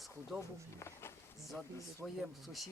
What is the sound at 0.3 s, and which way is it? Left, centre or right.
Speech, left.